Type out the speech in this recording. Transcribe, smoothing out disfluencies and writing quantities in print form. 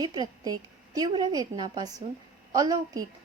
प्रत्येक तीव्र वेदनापासून अलौकिक.